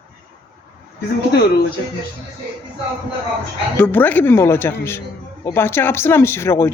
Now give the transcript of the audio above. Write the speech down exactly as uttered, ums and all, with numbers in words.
Bizimki de öyle olacakmış. Bu bura gibi mi olacakmış? O bahçe kapısına mı şifre koyacak?